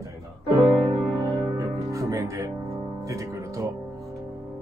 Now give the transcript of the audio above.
たいな、よく譜面で出てくると。